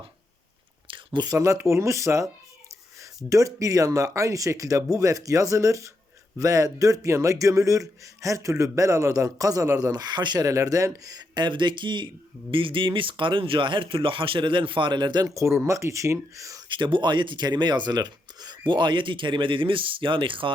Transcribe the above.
Musallat olmuşsa dört bir yanına aynı şekilde bu vefk yazılır ve dört bir yanına gömülür. Her türlü belalardan, kazalardan, haşerelerden, evdeki bildiğimiz karınca, her türlü haşereden, farelerden korunmak için işte bu ayet-i kerime yazılır. Bu ayet-i kerime dediğimiz yani.